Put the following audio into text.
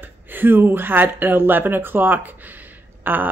Who had an 11 o'clock